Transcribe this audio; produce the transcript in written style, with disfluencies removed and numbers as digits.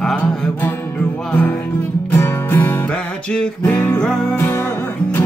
I wonder why. Magic mirror.